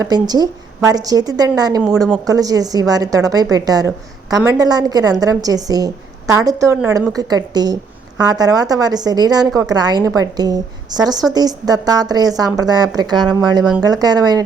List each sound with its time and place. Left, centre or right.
0.0 s a woman's voice: centre